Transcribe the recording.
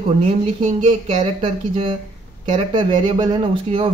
Name लिखेंगे, character की जो कैरेक्टर वेरिएबल है ना उसकी जगह।